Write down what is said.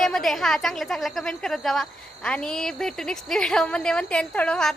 मध्ये हा चांगल्या चांगल्या कमेंट करत जावा आणि भेटू नेक्स्ट व्हिडिओमध्ये म्हणते आणि थोडंफार.